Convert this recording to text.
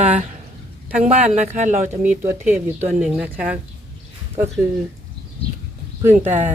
ทั้งบ้านนะคะ เราจะมีตัวเทพอยู่ตัวหนึ่งนะคะ ก็คือ พึ่งแต่